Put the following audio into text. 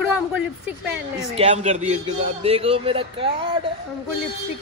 हमको लिपस्टिक पहनने में स्कैम कर दिए इसके साथ। देखो मेरा कार्ड, हमको लिपस्टिक।